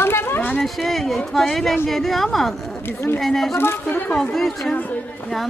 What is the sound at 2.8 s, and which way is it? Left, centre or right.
Speech, left.